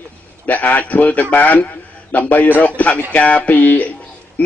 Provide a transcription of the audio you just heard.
ដែលអាចធ្វើទៅបាន ដើម្បីរកថវិកាពី។